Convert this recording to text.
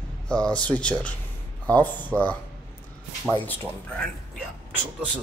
Switcher of Milestone brand. Yeah, so this is.